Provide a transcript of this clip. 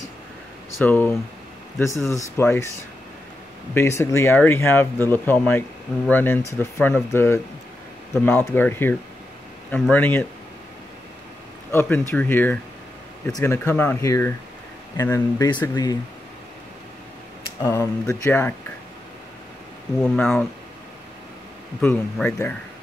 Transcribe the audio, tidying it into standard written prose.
So this is a splice. Basically, I already have the lapel mic run into the front of the mouth guard here. I'm running it up and through here. It's gonna come out here, and then basically the jack will mount, boom, right there.